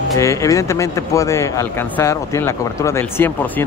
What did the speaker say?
Evidentemente puede alcanzar o tiene la cobertura del 100%